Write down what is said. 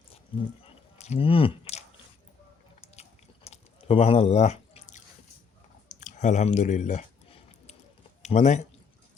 সুবহানাল্লাহ, আলহামদুলিল্লাহ। মানে।